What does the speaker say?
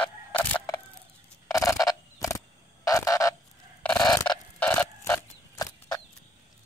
(no speech)